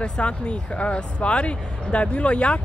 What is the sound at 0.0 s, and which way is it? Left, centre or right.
Speech, left.